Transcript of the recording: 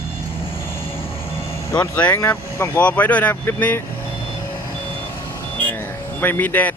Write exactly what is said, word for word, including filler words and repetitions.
ย้อนแสงนะครับ ต้องขอไปด้วยนะครับคลิปนี้ แหม่ไม่มีแดด